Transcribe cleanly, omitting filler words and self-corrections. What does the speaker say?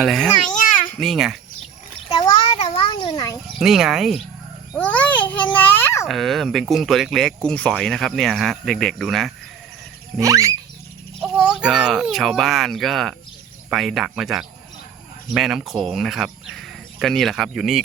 แล้ว ไหนอ่ะ นี่ไง แต่ว่ามันอยู่ไหน นี่ไง เฮ้ยเห็นแล้ว เออมันเป็นกุ้งตัวเล็กๆ กุ้งฝอยนะครับ เนี่ยฮะ เด็กๆดูนะ นี่ โอ้โห ก็ชาวบ้านก็ไปดักมาจากแม่น้ำโขงนะครับ ก็นี่แหละครับ อยู่นี่